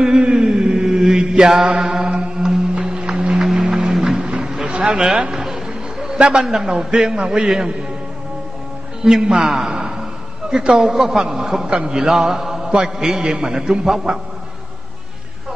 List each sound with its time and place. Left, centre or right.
0.2 s mantra: right
2.0 s mantra: right
2.7 s music: right
3.3 s music: centre
4.2 s a sound: right
6.1 s a man's voice: right
6.4 s a man's voice: centre
9.0 s a man's voice: centre